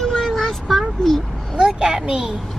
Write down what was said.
My last Barbie. Look at me.